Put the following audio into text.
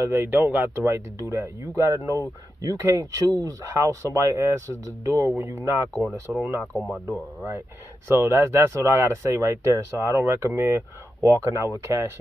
They don't got the right to do that. You got to know you can't choose how somebody answers the door when you knock on it. So don't knock on my door, right? So that's what I got to say right there. So I don't recommend walking out with cash.